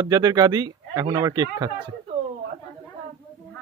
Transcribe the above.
যাদের কাঁদি এখন আবার কেক খাচ্ছে।